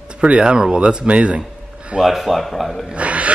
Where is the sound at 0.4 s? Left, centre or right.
Right.